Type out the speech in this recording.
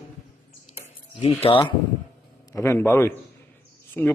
Vincar. Tá vendo o barulho? Sumiu.